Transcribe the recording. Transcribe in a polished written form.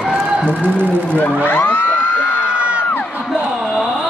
Begini ya.